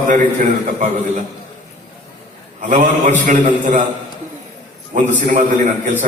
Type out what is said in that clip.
ಜವಾಬ್ದಾರಿ ಅಂತ ಹೇಳಿದ್ರೆ ತಪ್ಪಾಗೋದಿಲ್ಲ. ಹಲವಾರು ವರ್ಷಗಳ ನಂತರ ಒಂದು ಸಿನಿಮಾದಲ್ಲಿ ನಾನು ಕೆಲಸ.